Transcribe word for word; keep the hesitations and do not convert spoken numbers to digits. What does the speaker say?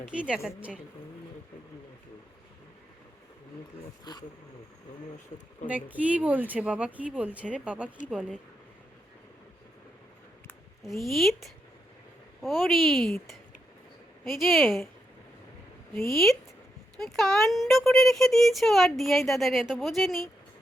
কি দেখাচ্ছে? দেখ কি বলছে বাবা, কি বলছে রে বাবা, কি বলে? রিত, ও রিত, এই যে রিত, তুমি কাণ্ড করে রেখে দিয়েছো। আর দিয়াই দাদারে এত বোঝেনি।